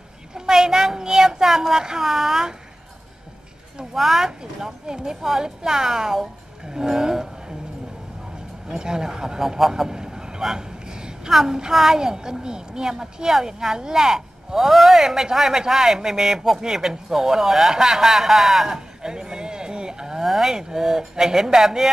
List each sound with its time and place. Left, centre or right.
0.3 s a sound: centre
3.9 s a woman's voice: centre
6.6 s roaring cats: centre
8.6 s a woman's voice: centre
9.6 s a sound: centre
11.3 s a woman's voice: centre
19.0 s speech: centre